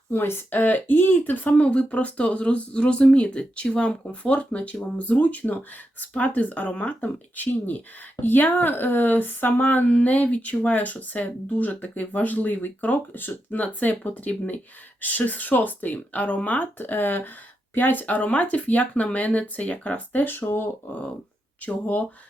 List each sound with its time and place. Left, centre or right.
0.1 s speech: left
1.5 s speech: left
20.2 s speech: left
21.6 s speech: left